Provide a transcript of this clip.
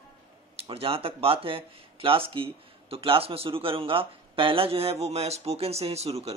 और जहाँ तक बात है क्लास की, तो क्लास में शुरू करूँगा। पहला जो है वो मैं स्पोकन से ही शुरू करूँगा।